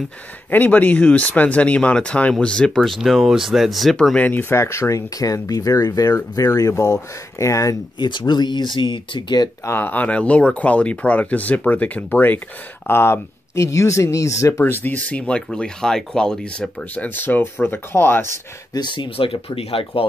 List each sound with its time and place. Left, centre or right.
0.5 s speech: left
2.8 s speech: centre
3.9 s speech: centre
4.2 s speech: left
4.5 s speech: left
6.7 s speech: left
8.0 s speech: left
9.7 s speech: left
14.6 s speech: left; by 16.7 s centre
16.9 s speech: left
18.7 s speech: left